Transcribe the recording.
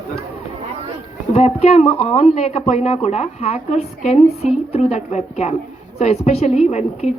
Web cam on లేకపోయినా కూడా hackers can see through that web cam. So especially when kid.